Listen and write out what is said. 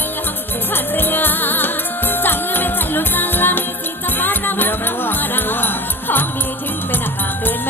ยังเป็นภรรยา ใจไม่ใจลุกตังละมีสิจะปานามาธรรมดา ของดีถึงเป็นอากาศเดิน